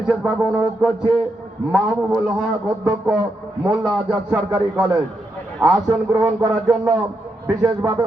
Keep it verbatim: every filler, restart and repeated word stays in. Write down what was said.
বিশেষভাবে অনুরোধ করছি মাহবুবুল হক, অধ্যক্ষ, মোল্লা আজাদ সরকারি কলেজ, আসন গ্রহণ করার জন্য বিশেষভাবে।